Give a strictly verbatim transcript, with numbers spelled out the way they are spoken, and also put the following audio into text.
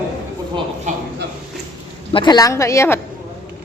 มาขลังตะเอียผัด